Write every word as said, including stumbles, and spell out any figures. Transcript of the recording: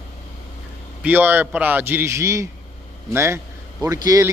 Pior para dirigir, né? Porque ele